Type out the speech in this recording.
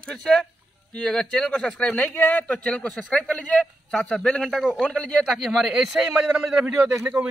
फिर से कि अगर चैनल को सब्सक्राइब नहीं किया है तो चैनल को सब्सक्राइब कर लीजिए, साथ साथ बेल घंटा को ऑन कर लीजिए ताकि हमारे ऐसे ही मजेदार मजेदार वीडियो देखने को।